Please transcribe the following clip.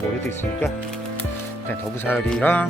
오래돼 있으니까 일단 더부살이랑.